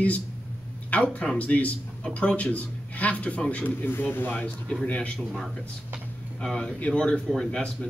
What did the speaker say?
These outcomes, these approaches have to function in globalized international markets in order for investment.